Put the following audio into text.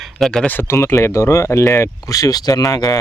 ಅದ ಗದಗ ಸುತ್ತಮುತ್ತಲ ಇದ್ದವರು. ಅಲ್ಲೇ ಕೃಷಿ ವಿಸ್ತರಣಾಗ.